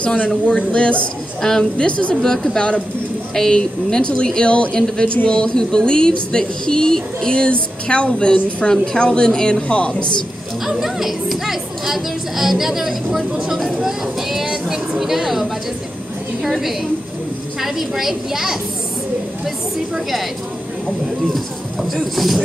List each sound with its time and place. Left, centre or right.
0.0 s speech: left
1.4 s speech: centre
1.8 s speech: left
2.2 s speech: centre; by 10.2 s left
10.6 s speech: centre
15.0 s a woman's voice: centre
21.9 s speech: centre